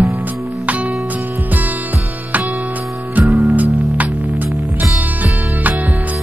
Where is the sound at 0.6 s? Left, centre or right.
Right.